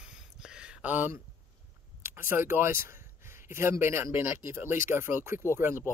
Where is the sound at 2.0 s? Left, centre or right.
Right.